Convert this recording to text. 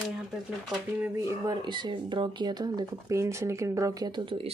यहाँ पे अपने कॉपी में भी एक बार इसे ड्रॉ किया था, देखो पेन से लेकिन ड्रॉ किया था, तो।